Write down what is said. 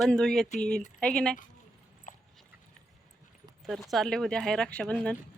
बंधू येतील, आहे की नाही? तर चालले, उद्या आहे रक्षाबंधन.